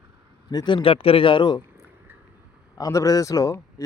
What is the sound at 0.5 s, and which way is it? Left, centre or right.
Speech, left.